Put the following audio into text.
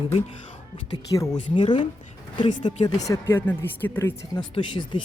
Ось такі розміри. 355 на 230 на 160.